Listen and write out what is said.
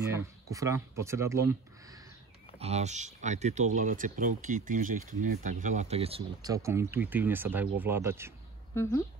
Kufra pod sedadlom. Až aj tieto ovládacie prvky, tým, že ich tu nie je tak veľa, tak sú celkom intuitívne sa dajú ovládať.